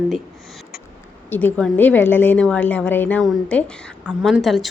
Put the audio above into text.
ఇదిగోండి, వెళ్ళలేని వాళ్ళు ఎవరైనా ఉంటే అమ్మని తలుచు.